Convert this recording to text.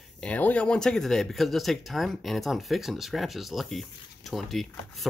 And I only got one ticket today because it does take time, and it's on Fixin' to Scratches. Lucky 23.